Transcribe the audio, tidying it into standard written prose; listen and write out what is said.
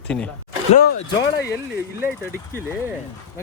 Low, ಜೋಳ ಎಲ್ಲಿ? ಇಲ್ಲೇ ಐತೆ ಡಿಕ್ಕಿಲಿ.